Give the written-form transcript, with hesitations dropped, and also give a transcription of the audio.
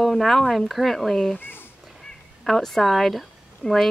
So now I'm currently outside laying